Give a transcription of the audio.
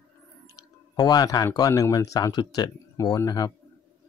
เพราะว่าถ่านก้อนหนึ่งมัน 3.7 โวลต์นะครับ